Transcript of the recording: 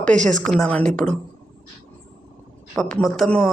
పప్పు వేసేసుకుందామండి. ఇప్పుడు పప్పు మొత్తం.